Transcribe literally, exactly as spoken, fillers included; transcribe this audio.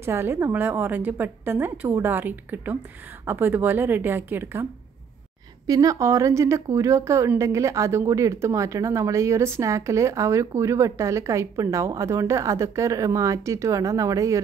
വെച്ചാൽ നമ്മളെ ഓറഞ്ച് പെട്ടെന്ന് ചൂടാറി കിട്ടും. അപ്പോൾ ഇതുപോലെ റെഡിയാക്കി എടുക്കാം. പിന്നെ ഓറഞ്ചിന്റെ കുരുവൊക്കെ ഉണ്ടെങ്കിൽ അതും കൂടി എടുത്ത് മാറ്റണം. നമ്മൾ ഈ ഒരു സ്നാക്കിൽ ആ ഒരു കുരു വെട്ടാൽ കയ്പുണ്ടാവും. അതുകൊണ്ട് അതൊക്കെ മാറ്റിയിട്ട് വേണം നമ്മുടെ ഈ ഒരു.